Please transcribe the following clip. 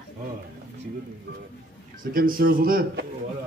Second serve zote.